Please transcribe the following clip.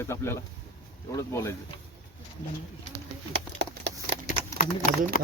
आपल्याला एवढंच बोलायचं. अजून?